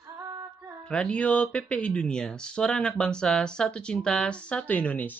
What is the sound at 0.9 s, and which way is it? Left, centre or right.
Speech, centre.